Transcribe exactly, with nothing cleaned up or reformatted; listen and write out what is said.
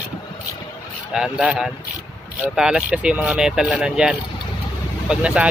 Dahan-dahan. Matatalas kasi yung mga metal na nandyan. Pag nasa